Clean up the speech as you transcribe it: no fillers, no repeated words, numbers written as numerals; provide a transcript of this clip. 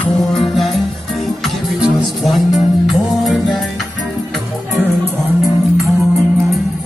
More night, give me just one more night, girl, one more night.